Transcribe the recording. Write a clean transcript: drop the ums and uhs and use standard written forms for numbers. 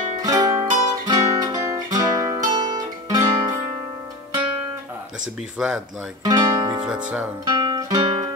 That's a B flat, like B flat 7.